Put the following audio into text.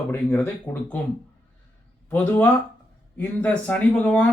அப்படிங்கிறதை கொடுக்கும். பொதுவாக இந்த சனி பகவான்.